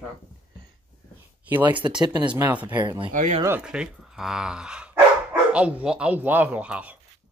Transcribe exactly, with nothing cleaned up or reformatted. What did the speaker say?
He likes the tip in his mouth, apparently. Oh yeah, look, see? Ah. Oh, oh, wow, wow.